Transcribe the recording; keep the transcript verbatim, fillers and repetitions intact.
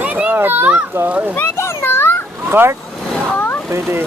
Ah, duka eh. Pwede no? Cart? Oo. Pwede.